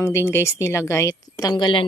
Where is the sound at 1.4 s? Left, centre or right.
Left.